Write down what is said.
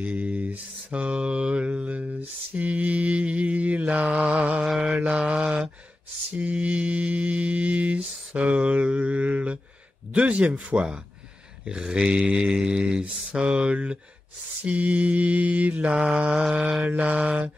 Sol, si, la, la, si, sol. Deuxième fois. Ré, sol, si, la, la,